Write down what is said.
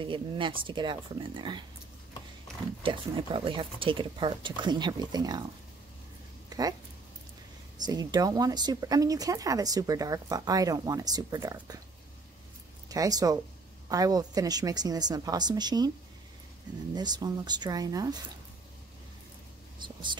A mess to get out from in there. You definitely probably have to take it apart to clean everything out. Okay, so you don't want it super, I mean, you can have it super dark, but I don't want it super dark. Okay, so I will finish mixing this in the pasta machine, and then this one looks dry enough. So I'll start.